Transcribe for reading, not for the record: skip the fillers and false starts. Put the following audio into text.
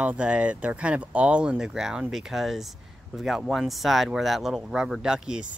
That they're kind of all in the ground because we've got one side where that little rubber ducky is.